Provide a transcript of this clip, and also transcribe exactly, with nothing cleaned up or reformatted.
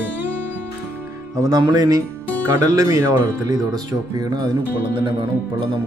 അപ്പോൾ നമ്മളിനി കടലിലെ മീനെ വളർത്തൽ ഇതോടെ സ്റ്റോപ്പ് ചെയ്യണം. അതിന് ഉപ്പുവെള്ളം തന്നെ വേണം. ഉപ്പുവെള്ളം നമുക്ക്.